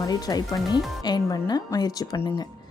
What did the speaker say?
மாதிரி ட்ரை பண்ணி ஏர்ன் பண்ண முயற்சி பண்ணுங்கள்.